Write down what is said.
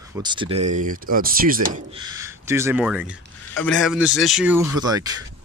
What's today? Oh, it's Tuesday. Tuesday morning. I've been having this issue with like